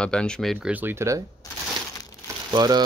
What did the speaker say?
Benchmade Grizzly today. But